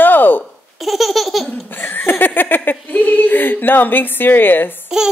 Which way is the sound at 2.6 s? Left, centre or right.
Left.